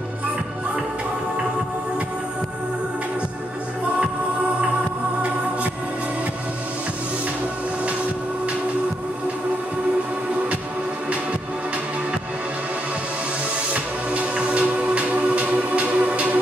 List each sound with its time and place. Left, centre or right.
13.7 s music: right